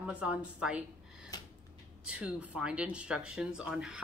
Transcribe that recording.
Amazon site to find instructions on